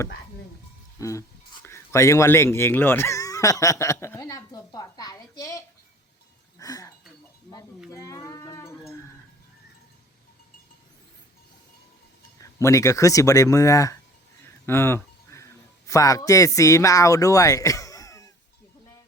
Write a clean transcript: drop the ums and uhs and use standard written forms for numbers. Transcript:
บาทหนึ่ง ข่อยยังว่าเร่งเองโลด เฮ้ย น้ำท่วมปอดตายแล้วเจ๊ มื้อนี้ก็คือสิบ่ได้เมือ เออ ฝากเจ๊สีมาเอาด้วย